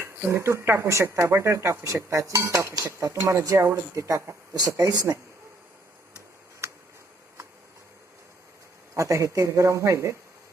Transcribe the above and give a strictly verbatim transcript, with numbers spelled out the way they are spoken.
तुम्ही तूप टाकू शकता, बटर टाकू शकता, चीज टाकू शकता, तुम्हाला जे आवडेल ते टाका, तसं काहीच नाही. आता हे तेल गरम व्हायले.